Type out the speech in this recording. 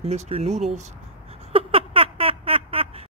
Mr. Noodles.